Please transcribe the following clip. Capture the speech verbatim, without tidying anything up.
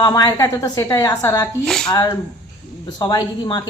মায়ের কাছে তো সেটাই আশা রাখি। আর সবাই যদি মাকে।